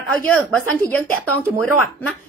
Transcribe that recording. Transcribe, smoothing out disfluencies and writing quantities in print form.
ឲ្យយើង បើសិនជាយើងតាក់ទងជាមួយរដ្ឋណា។